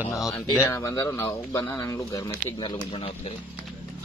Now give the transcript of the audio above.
Antina na bandaro na uban na ng lugar may signal ng burnout diri.